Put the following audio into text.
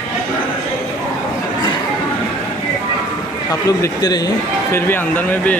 आप लोग देखते रहिए। फिर भी अंदर में भी।